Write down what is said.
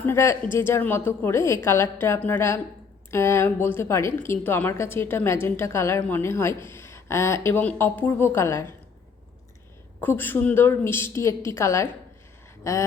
আপনারা যে যার মতো করে এই কালারটা আপনারা বলতে পারেন, কিন্তু আমার কাছে এটা ম্যাজেন্টা কালার মনে হয় এবং অপূর্ব কালার, খুব সুন্দর মিষ্টি একটি কালার।